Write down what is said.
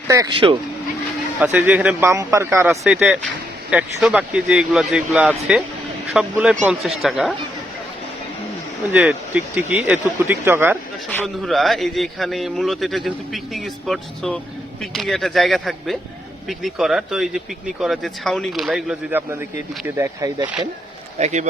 100। আচ্ছা, এই যে এখানে বাম্পার কার আছে, এটা 100। বাকি যেগুলো আছে সবগুলোই 50 টাকা। যে টিকটিকি এটুকু টিকটকার। দর্শক বন্ধুরা, এই যে এখানে মূলত এটা যেহেতু picnic spot, so পিকনিকের একটা জায়গা থাকবে পিকনিক করার। তো এই যে পিকনিক করার যে ছাউনিগুলো, এগুলো যদি আপনাদেরকে এদিক দিয়ে দেখাই, দেখেন একেবারে।